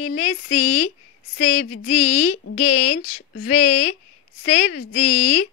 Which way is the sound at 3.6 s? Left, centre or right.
Left.